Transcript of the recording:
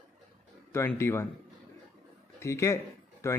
21, ठीक है।